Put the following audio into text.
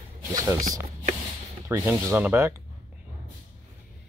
Just has three hinges on the back.